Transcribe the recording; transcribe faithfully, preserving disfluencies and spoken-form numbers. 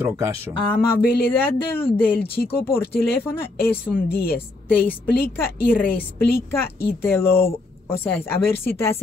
Caso. Amabilidad del, del chico por teléfono es un diez. Te explica y reexplica y te lo... O sea, a ver si te hace.